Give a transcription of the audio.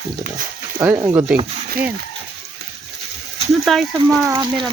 Ay, ang gunting. Ayan. Doon tayo sa marami.